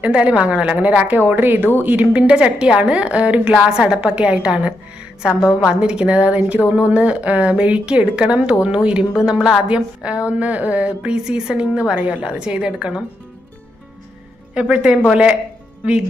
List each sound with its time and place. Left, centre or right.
0.0 s speech: right
1.2 s a woman's voice: right
2.0 s speech: right
11.9 s a woman's voice: right
12.2 s speech: right
14.5 s speech: right